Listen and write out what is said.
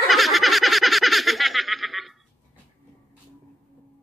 (no speech)